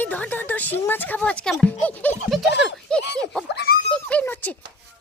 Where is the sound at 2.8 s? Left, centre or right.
Centre.